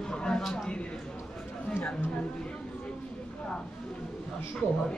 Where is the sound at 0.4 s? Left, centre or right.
Centre.